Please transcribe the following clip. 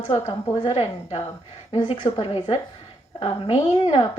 Also composer and music supervisor. Main.